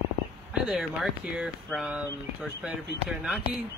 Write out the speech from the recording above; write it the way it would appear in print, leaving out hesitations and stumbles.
Hi there, Mark here from Torch Spider Taranaki.